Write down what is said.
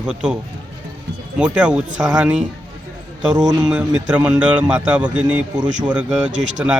होतो. मोठ्या उत्साहाने तरुण मित्रमंडळ, माता भगिनी, पुरुष वर्ग, ज्येष्ठ.